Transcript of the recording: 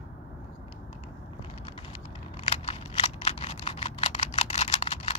(no speech)